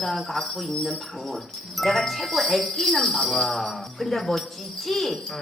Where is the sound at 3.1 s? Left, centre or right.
Centre.